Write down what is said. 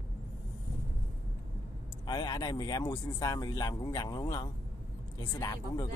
Ở đây mày ra mua xin xa mày đi làm cũng gần đúng không? Chạy xe đạp cũng được.